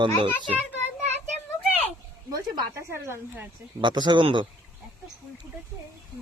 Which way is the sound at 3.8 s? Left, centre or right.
Right.